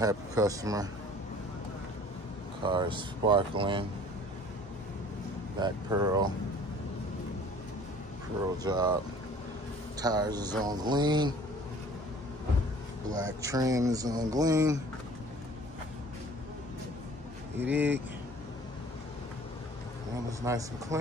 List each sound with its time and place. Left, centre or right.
0.0 s speech: centre
2.6 s speech: centre
5.6 s speech: centre
8.6 s speech: centre
9.9 s speech: centre
13.4 s speech: centre
17.6 s speech: centre
20.4 s speech: centre